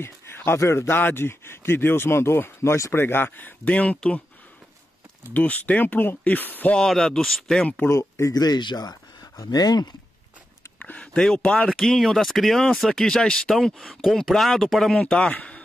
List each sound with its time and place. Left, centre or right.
0.0 s a man's voice: left
5.3 s speech: left
6.8 s speech: centre
7.9 s speech: left
8.4 s speech: left
10.8 s speech: left
11.7 s speech: centre
15.0 s speech: centre
15.3 s a sound: left